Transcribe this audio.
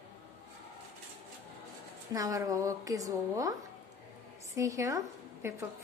Now our work is over. See here, paper.